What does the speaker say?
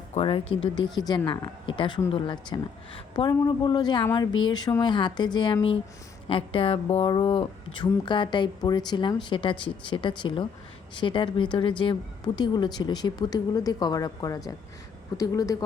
করার, কিন্তু দেখি যে না, এটা সুন্দর লাগছে না। পরে মনে পড়লো যে আমার বিয়ের সময় হাতে যে আমি একটা বড় ঝুমকা টাইপ পরেছিলাম সেটা ছিল, সেটার ভেতরে যে পুঁতিগুলো ছিল সেই পুঁতিগুলো দিয়ে কভার আপ করা যাক। পুঁতিগুলো দিয়ে।